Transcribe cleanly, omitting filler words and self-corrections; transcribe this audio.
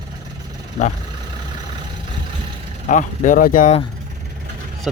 นะ เอา เดี๋ยวเราจะ